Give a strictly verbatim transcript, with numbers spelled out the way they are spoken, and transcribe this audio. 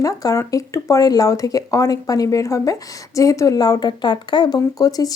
না, কারণ একটু পরে লাউ থেকে অনেক পানি বের হবে, যেহেতু লাউটা টাটকা এবং কচি।